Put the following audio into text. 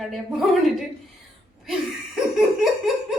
കടയിൽ പോകാൻ വേണ്ടിട്ട്.